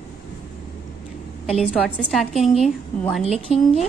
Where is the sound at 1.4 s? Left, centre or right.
Centre.